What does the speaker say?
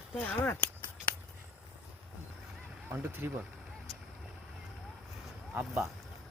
আমার 1 2 3 বল। আব্বা।